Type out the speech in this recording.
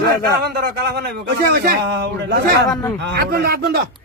কালাফান ধরো, কালাফান আইবো। ওইসে, ওইসে। হাত বন্ধ, হাত বন্ধ।